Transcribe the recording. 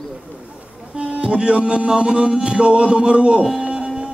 뿌리 없는 나무는 비가 와도 마르고.